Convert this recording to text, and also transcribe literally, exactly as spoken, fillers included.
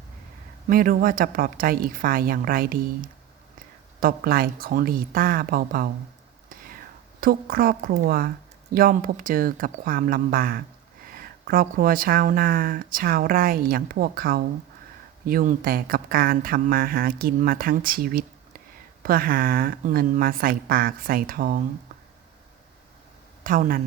ไม่รู้ว่าจะปลอบใจอีกฝ่ายอย่างไรดี ตบไหล่ของหลี่ต้าเบาๆ ทุกครอบครัวย่อมพบเจอกับความลำบาก ครอบครัวชาวนาชาวไร่อย่างพวกเขา ยุ่งแต่กับการทำมาหากินมาทั้งชีวิต เพื่อหาเงินมาใส่ปากใส่ท้อง เท่านั้น